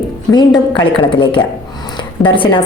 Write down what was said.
വീണ്ടും കളിക്കളത്തിലേക്ക്. ദർശന.